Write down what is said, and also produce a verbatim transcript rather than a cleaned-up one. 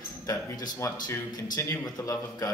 That we just want to continue with the love of God.